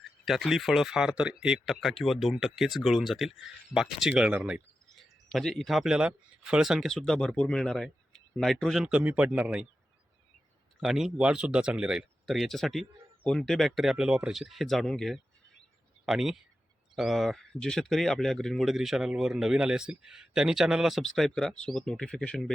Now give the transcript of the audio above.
त्यातली फळं फार तर 1% किंवा 2%च गळून जातील, बाकीची गळणार नाहीत. म्हणजे इथं आपल्याला फळसंख्यासुद्धा भरपूर मिळणार आहे, नायट्रोजन कमी पडणार नाही आणि वाढसुद्धा चांगली राहील. तर याच्यासाठी कोणते बॅक्टेरिया आपल्याला वापरायचे हे जाणून घे. आणि जे शेतकरी आपल्या green gold green चॅनलवर नवीन आले असतील त्यांनी चॅनलला सबस्क्राईब करा, सोबत नोटिफिकेशन.